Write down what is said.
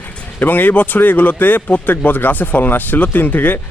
এবং এই বছরে এগুলোতে প্রত্যেক বছর গাছে ফলন আসছিল 3 থেকে